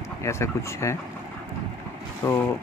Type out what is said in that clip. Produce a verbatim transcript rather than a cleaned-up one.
ऐसा कुछ है। तो।